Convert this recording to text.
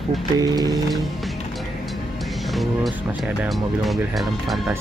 Coupe. Terus masih ada mobil-mobil helm.